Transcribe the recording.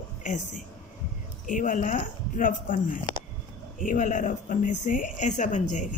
ऐसे ये वाला रफ करना है, ये वाला रफ करने से ऐसा बन जाएगा।